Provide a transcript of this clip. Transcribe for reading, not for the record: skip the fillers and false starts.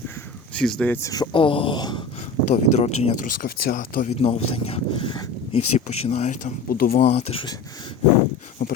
Всі здається, що о, то відродження Трускавця, то відновлення. І всі починають там будувати щось.